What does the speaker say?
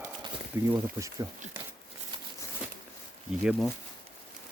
능이버섯 보십시오. 이게 뭐.